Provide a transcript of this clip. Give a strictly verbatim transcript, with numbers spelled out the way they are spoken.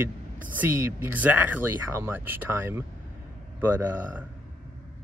See exactly how much time, but uh,